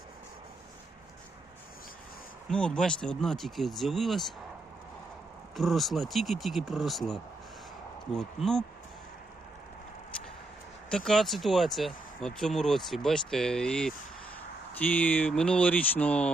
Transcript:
Ну, от бачите, одна тільки з'явилась, проросла, тільки-тільки проросла. От, ну, така от ситуація от в цьому році, бачите, і ті минулорічно.